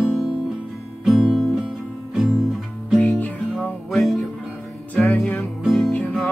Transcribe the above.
We can all wake up every day and we can